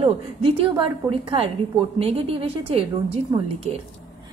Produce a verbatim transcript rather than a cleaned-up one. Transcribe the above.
দ্বিতীয়বার পরীক্ষার report negative এসেছে রঞ্জিত মল্লিকের।